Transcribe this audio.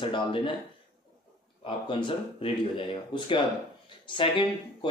डाल देना है, आपका आंसर रेडी हो जाएगा। उसके बाद सेकंड।